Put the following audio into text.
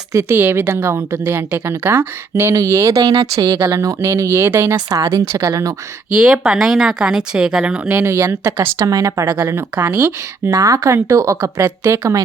స్థితి ఏ విధంగా ఉంటుంది అంటే కనుక, నేను ఏదైనా చేయగలను, నేను ఏదైనా సాధించగలను, ఏ పనైనా కానీ చేయగలను, నేను ఎంత కష్టమైనా పడగలను, కానీ నాకంటూ ఒక ప్రత్యేకమైన.